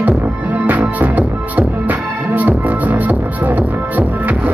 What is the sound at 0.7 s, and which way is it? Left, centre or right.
Music, right.